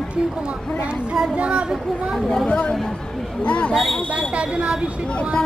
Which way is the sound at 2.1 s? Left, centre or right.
Centre.